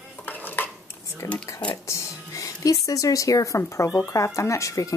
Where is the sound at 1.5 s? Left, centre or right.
Left.